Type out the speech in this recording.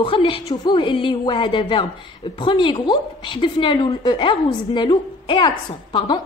الآخر اللي حتشوفوه اللي هو هذا verbe premier groupe، حذفنا له ال ER وزدنا له é accent، pardon.